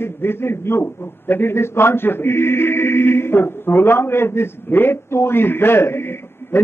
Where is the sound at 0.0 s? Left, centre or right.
Left.